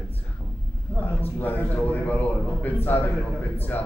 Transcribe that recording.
Pensiamo. Scusate il gioco di parole, non pensate che non pensiamo.